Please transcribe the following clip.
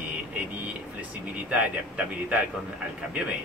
E di flessibilità e di adattabilità al cambiamento.